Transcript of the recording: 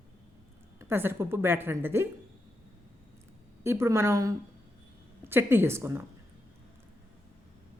పెసరపప్పు బ్యాటర్ అండి అది. ఇప్పుడు మనం చట్నీ చేసుకుందాం.